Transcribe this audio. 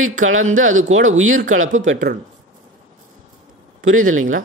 கலந்து அது கூட உயிர் கலப்பு பெற்றணும். புரியுது இல்லைங்களா?